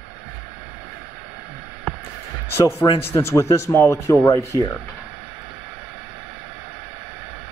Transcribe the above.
So for instance, with this molecule right here,